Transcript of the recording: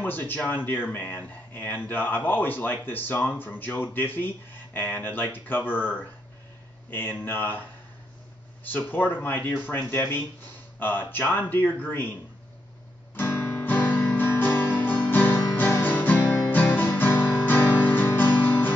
Was a John Deere man, and I've always liked this song from Joe Diffie, and I'd like to cover in support of my dear friend Debbie, John Deere Green.